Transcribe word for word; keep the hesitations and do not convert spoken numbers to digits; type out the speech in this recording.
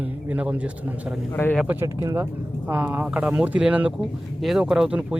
విన్నపం చేస్తున్నాం సార్. మేము అక్కడ వేప చెట్టు కింద అక్కడ మూర్తి లేనందుకు ఏదో ఒక రౌతును పూజ.